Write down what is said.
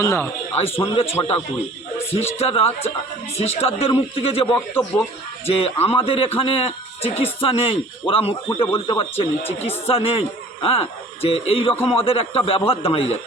আজ সন্ধ্যে 6টা 20। সিস্টারদের মুখ থেকে যে বক্তব্য যে আমাদের এখানে চিকিৎসা নেই, ওরা মুখ ফুটে বলতে পারছে না চিকিৎসা নেই, হ্যাঁ, যে এই রকম ওদের একটা ব্যবহার দাঁড়িয়ে যাচ্ছে।